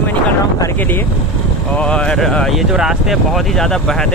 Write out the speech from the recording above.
मैं निकल रहा हूँ घर के लिए और ये जो रास्ते हैं बहुत ही ज़्यादा बहते।